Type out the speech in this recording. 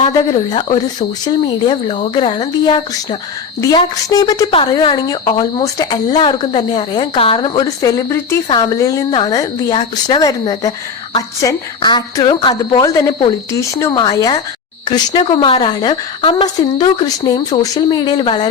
ആരാധകരുള്ള ഒരു social media വ്ലോഗറാണ് Diya Krishna. ദിയാകൃഷ്ണയെ പറ്റി പറയുകയാണെങ്കിൽ ഓൾമോസ്റ്റ് എല്ലാവർക്കും തന്നെ അറിയാം. കാരണം ഒരു സെലിബ്രിറ്റി ഫാമിലിയിൽ നിന്നാണ് ദിയാകൃഷ്ണ വരുന്നത്. അച്ഛൻ ആക്ടറും അതുപോലെ തന്നെ പൊളിറ്റീഷ്യനുമായ കൃഷ്ണകുമാറാണ്. അമ്മ സിന്ധു കൃഷ്ണയും സോഷ്യൽ മീഡിയയിൽ വളരെ